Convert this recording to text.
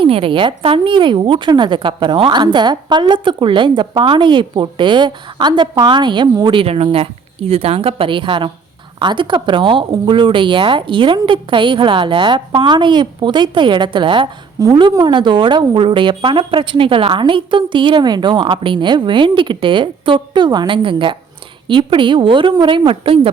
நிறைய தண்ணீரை ஊற்றுனதுக்கப்புறம் அந்த பள்ளத்துக்குள்ளே இந்த பானையை போட்டு அந்த பானையை மூடிடணுங்க. இதுதாங்க பரிகாரம். அதுக்கப்புறம் உங்களுடைய இரண்டு கைகளால் பானையை புதைத்த இடத்துல முழு மனதோட உங்களுடைய பண பிரச்சனைகள் அனைத்தும் தீர வேண்டும் அப்படின்னு வேண்டிக்கிட்டு தொட்டு வணங்குங்க. இப்படி ஒரு முறை மட்டும் இந்த